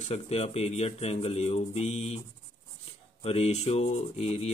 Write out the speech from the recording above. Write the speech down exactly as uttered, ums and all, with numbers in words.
सकते हैं आप area triangle A O B, ratio area.